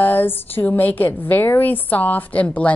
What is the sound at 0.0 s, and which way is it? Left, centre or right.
A woman's voice, left.